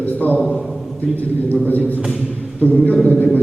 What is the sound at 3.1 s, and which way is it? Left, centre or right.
Speech, left.